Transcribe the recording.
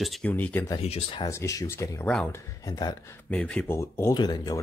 Just unique in that he just has issues getting around, and that maybe people older than Yoda.